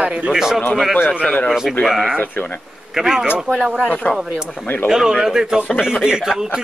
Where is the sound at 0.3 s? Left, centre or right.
Centre.